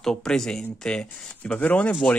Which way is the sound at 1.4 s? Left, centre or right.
Left.